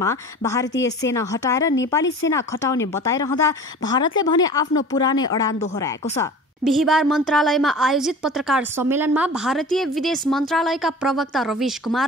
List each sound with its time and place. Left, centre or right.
0.0 s a woman's voice: centre
6.6 s a woman's voice: centre